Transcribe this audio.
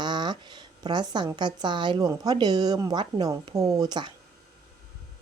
พระสังกระจายหลวงพ่อเดิมวัดหนองโพจ้ะ